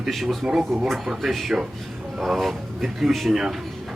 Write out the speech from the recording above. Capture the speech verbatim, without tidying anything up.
дві тисячі восьмого року говорить про те, що е, відключення.